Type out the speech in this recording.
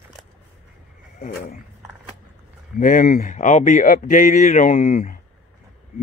Then I'll be updated on.